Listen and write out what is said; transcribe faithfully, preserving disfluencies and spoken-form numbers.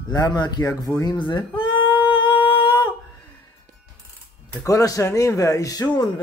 למה? כי הגבוהים זה וכל השנים והעישון.